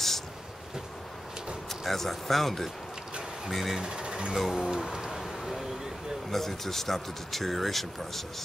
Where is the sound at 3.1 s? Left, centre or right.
Centre.